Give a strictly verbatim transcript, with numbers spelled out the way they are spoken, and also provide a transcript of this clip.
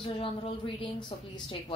Is a general reading, so please take what